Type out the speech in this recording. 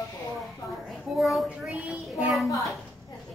403 and.